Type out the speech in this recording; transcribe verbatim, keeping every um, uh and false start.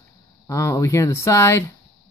Um, over here on the side.